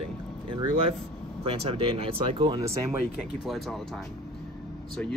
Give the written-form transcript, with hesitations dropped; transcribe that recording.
In real life, plants have a day and night cycle, in the same way you can't keep the lights on all the time. So